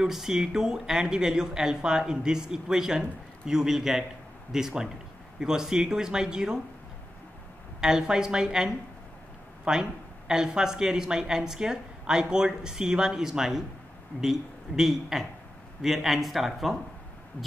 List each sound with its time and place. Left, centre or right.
0.0 s a woman's voice: centre
7.8 s a woman's voice: centre
17.4 s speech: left